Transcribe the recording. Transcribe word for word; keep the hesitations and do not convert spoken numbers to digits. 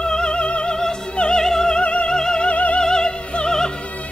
Speranza.